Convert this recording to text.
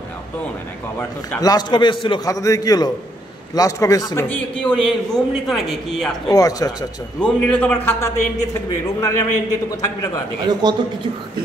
অত মনে নাই কবার তো। লাস্ট কবে এসেছিল? খাতা দিয়ে কি হলো? লাস্ট কবে এসেছিল? কি কি ওই রুম নিত নাকি কি আসতো? ও আচ্ছা আচ্ছা আচ্ছা। রুম নিলে তো আবার খাতাতে এন্ট্রি থাকবে, রুম না নিলে আমি এন্ট্রি তো থাকবে না কোথা থেকে? আরে কত কিছু।